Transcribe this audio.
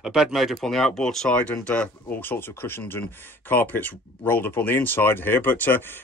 A bed made up on the outboard side and all sorts of cushions and carpets rolled up on the inside here. But